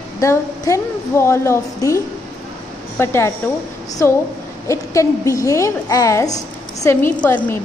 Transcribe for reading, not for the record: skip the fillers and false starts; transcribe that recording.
The thin wall of the potato, so it can behave as semi-permeable.